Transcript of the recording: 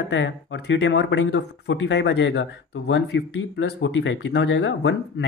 आता है और 3 टाइम और पढ़ेंगे तो 45 आ जाएगा, तो 150 प्लस 45 कितना हो जाएगा, 190।